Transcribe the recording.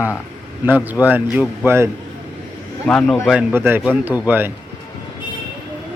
નક્ષભાઈ ને યુગભાઈ ને માનવભાઈ ને બધાય, પંથુભાઈ.